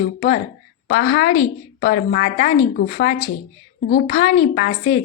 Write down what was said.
ઉપર પહાડી પર માતાની ગુફા છે. ગુફાની પાસે.